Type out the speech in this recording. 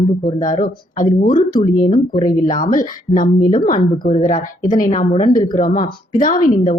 அன்பு கூர்ந்தாரோ அதில் ஒரு துளியேனும் குறைவில்லாமல் நம்மிலும் அன்பு கூறுகிறார். இதனை நாம் உணர்ந்திருக்கிறோமா? பிதாவின் இந்த